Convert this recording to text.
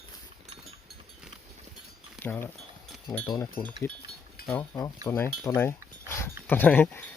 เอาละ ในตัวไหนคุณคิด เอา เอา ตัวไหน ตัวไหน ตัวไหน